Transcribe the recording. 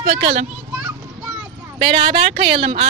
Bakalım. Beraber kayalım.